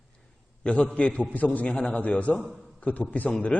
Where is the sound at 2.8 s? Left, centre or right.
Left.